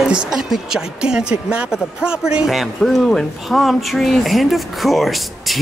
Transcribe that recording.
This epic gigantic map of the property, bamboo and palm trees, and of course,